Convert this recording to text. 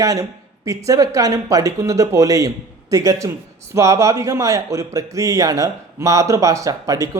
പിച്ചവെക്കാനും പഠിക്കുന്നത് പോലെയും തികച്ചും സ്വാഭാവികമായ ഒരു പ്രക്രിയയാണ് മാതൃഭാഷ പഠിക്കുന്നത്.